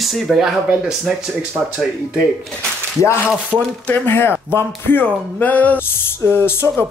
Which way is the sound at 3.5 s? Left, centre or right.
Right.